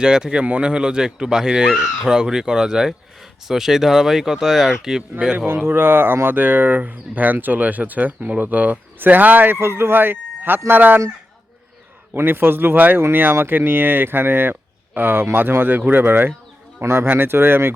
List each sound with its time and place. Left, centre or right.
0.0 s speech: centre
5.5 s speech: right
12.1 s speech: right